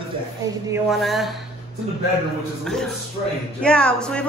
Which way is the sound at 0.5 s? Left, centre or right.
Centre.